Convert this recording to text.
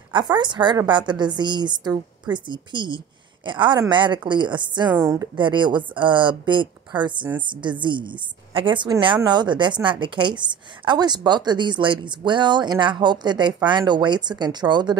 I first heard about the disease through Prissy P and automatically assumed that it was a big person's disease. I guess we now know that that's not the case. I wish both of these ladies well, and I hope that they find a way to control the